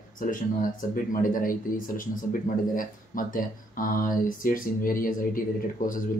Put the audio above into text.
Solution submit ಮಾಡಿದ್ದಾರೆ. ಈ solution submit ಮಾಡಿದ್ದಾರೆ. ಮತ್ತು seats in various IT related courses will.